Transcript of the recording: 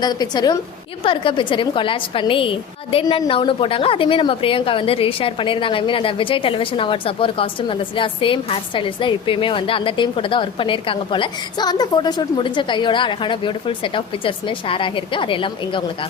பிக்சரும் இப்போ இருக்க பிக்சரையும் கொலாஜ் பண்ணி then and நவுன்னு போட்டாங்க. அதுவுமே நம்ம பிரியங்கா வந்து ரீஷேர் பண்ணியிருந்தாங்க. ஐ மீன், அந்த விஜய் டெலிவிஷன் அவார்ட்ஸ் அப்போ ஒரு காஸ்டியூம் வந்துச்சு இல்லையா, same hair stylist தான் இப்பயுமே வந்து அந்த டீம் கூட தான் ஒர்க் பண்ணியிருக்காங்க போல. ஸோ அந்த ஃபோட்டோ ஷூட் முடிஞ்ச கையோட அழகான beautiful set of பிக்சர்ஸுமே share ஆகியிருக்கு. அதெல்லாம் இங்கே உங்களுக்காக.